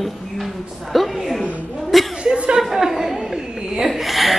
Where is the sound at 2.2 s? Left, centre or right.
Right.